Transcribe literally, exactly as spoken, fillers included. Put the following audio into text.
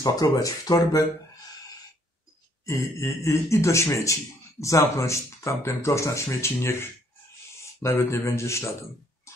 Spakować w torbę i, i, i, i do śmieci. Zamknąć tamten kosz na śmieci, niech nawet nie będzie śladu.